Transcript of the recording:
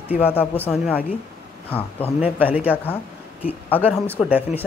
इतनी बात आपको समझ में आ गई? हाँ, तो हमने पहले क्या कहा कि अगर हम इसको डेफिनेशन।